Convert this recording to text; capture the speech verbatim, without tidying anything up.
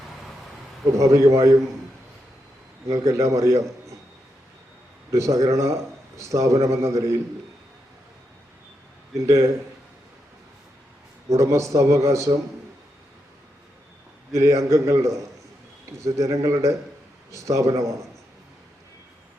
സ്വാഭാവികമായും നിങ്ങൾക്കെല്ലാം അറിയാം, ഒരു സഹകരണ സ്ഥാപനമെന്ന നിലയിൽ ഇതിൻ്റെ ഉടമസ്ഥാവകാശം ഇതിലെ അംഗങ്ങളുടേതാണ്. ഇത് ജനങ്ങളുടെ സ്ഥാപനമാണ്.